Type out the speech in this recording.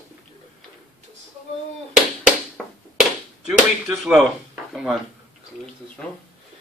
Too slow. Too weak, too slow. Come on. Too weak, too slow.